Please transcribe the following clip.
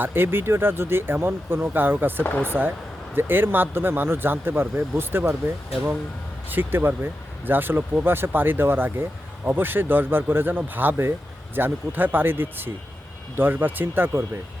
আর এই ভিডিওটা যদি এমন কোনো কারোর কাছে পৌঁছায় যে এর মাধ্যমে মানুষ জানতে পারবে, বুঝতে পারবে এবং শিখতে পারবে যে আসলে প্রবাসে পাড়ি দেওয়ার আগে অবশ্যই 10 বার করে যেন ভাবে যে আমি কোথায় পাড়ি দিচ্ছি, 10 বার চিন্তা করবে।